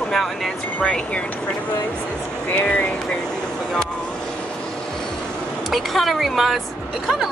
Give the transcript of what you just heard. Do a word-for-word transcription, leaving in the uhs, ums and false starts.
Mountain that's right here in front of us. It's very, very beautiful, y'all. It kind of reminds, it kind of